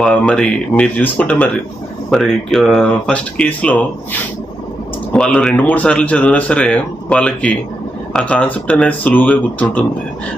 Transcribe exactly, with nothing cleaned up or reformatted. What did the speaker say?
మరి మీరు చూసుకుంటే మరి మరి ఫస్ట్ కేసులో వాళ్ళు రెండు మూడు సార్లు చదివినా సరే వాళ్ళకి ఆ కాన్సెప్ట్ అనేది సులువుగా గుర్తుంటుంది.